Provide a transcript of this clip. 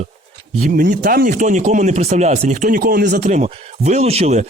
Мені там ніхто нікому не представлявся, ніхто нікого не затримав. Вилучили.